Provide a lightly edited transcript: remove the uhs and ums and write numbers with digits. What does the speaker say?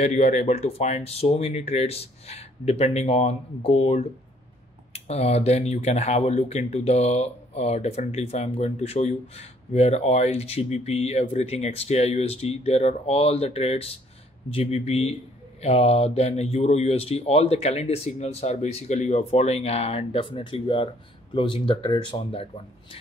You are able to find so many trades depending on gold. Then you can have a look into the definitely if I'm going to show you where oil, GBP, everything, XTI USD, there are all the trades, GBP, then Euro USD, all the calendar signals are basically you are following, and definitely we are closing the trades on that one.